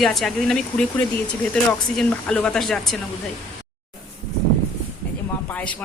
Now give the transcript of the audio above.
আছে, আগের দিন আমি খুঁড়ে খুঁড়ে দিয়েছি, ভেতরে অক্সিজেন আলো বাতাস যাচ্ছে না বোধহয়। এই যে মা পায়েস।